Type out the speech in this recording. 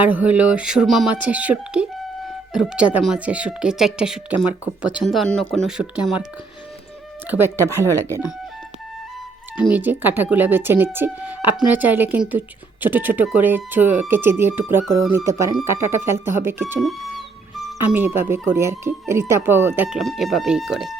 আর হলো সুরমা মাছের শুটকি, রূপচাঁদা মাছের শুটকি। চারটা শুটকি আমার খুব পছন্দ, অন্য কোনো শুটকি আমার খুব একটা ভালো লাগে না। আমি যে কাঁটাগুলো বেছে নিচ্ছি, আপনারা চাইলে কিন্তু ছোট ছোট করে কেচে দিয়ে টুকরা করেও নিতে পারেন, কাঁটাটা ফেলতে হবে কিছু না। আমি এভাবে করি আর কি, রীতাপাও দেখলাম এভাবেই করে।